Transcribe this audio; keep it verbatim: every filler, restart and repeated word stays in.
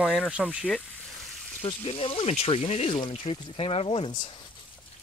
Plant or some shit. It's supposed to be a damn lemon tree, and it is a lemon tree because it came out of lemons.